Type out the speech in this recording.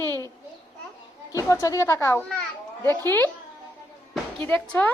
কি করছো? এদিকে তাকাও দেখি, কি দেখছো?